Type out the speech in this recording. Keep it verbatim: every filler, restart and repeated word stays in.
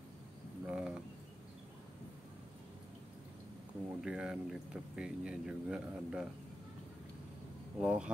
Nah, kemudian di tepinya juga ada lohan.